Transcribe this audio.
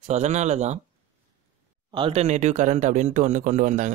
So அதனால தான் alternative current அப்படின்ட்டு ஒன்று கொண்டு வந்தாங்க.